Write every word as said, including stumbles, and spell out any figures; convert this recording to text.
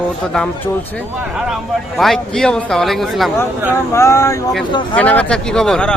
তো দাম চলছে। ভাই, কি অবস্থা? ওয়ালাইকুম আসসালাম। কেনা বেচা কি খবর?